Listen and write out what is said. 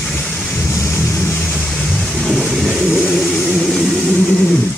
(no speech)